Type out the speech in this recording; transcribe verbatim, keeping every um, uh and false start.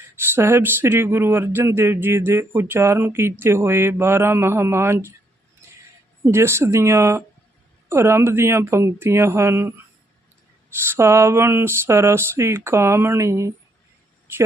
صاحب سری گرو ارجن دیو جی دے اچارن کیتے ہوئے باراں ماہ مانجھ، جس دیاں آرمبھ دیاں پنکتیاں ہن: ساون سرسی کامنی۔